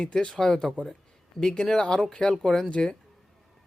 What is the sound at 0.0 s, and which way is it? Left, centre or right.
Speech, centre.